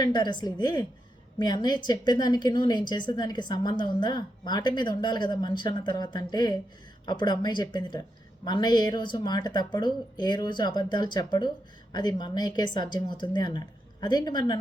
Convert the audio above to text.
అంటారు అసలు ఇది? మీ అన్నయ్య చెప్పేదానికిను నేను చేసేదానికి సంబంధం ఉందా? మాట మీద ఉండాలి కదా మనిషి అన్న తర్వాత అంటే, అప్పుడు అమ్మాయి చెప్పిందిట, మా అన్నయ్య ఏ రోజు మాట తప్పడు, ఏ రోజు అబద్ధాలు చెప్పడు, అది మా అన్నయ్యకే సాధ్యమవుతుంది అన్నాడు. అదేంటి మరి నన్ను?